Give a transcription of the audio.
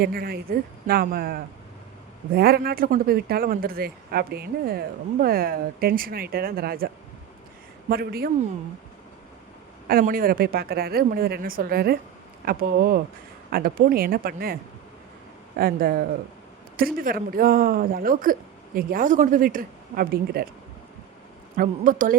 என்னடா இது, நாம் வேறு நாட்டில் கொண்டு போய் விட்டாலும் வந்துடுதே அப்படின்னு ரொம்ப டென்ஷன் ஆகிட்டார் அந்த ராஜா. மறுபடியும் அந்த முனிவரை போய் பார்க்குறாரு. முனிவர் என்ன சொல்கிறாரு, அப்போது அந்த பூனை என்ன பண்ணு, அந்த திரும்பி வர முடியாத அளவுக்கு எங்கேயாவது கொண்டு போய் விட்டுரு அப்படிங்கிறார். ரொம்ப தொலை.